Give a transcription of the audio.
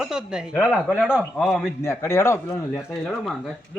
તો જ નહીં. હેડો લાગો લેડો. હા, અમે નેકળી હેડો, પેલો લેતા હેડો માંગે.